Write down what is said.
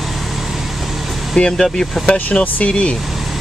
BMW Professional CD.